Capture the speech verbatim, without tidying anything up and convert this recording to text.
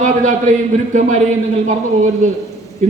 മാതാപിതാക്കളെയും ഗുരുക്കന്മാരെയും നിങ്ങൾ മറന്നു പോകരുത്.